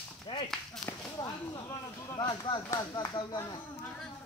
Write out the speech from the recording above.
बस बस बस बस, दौड़ा ना।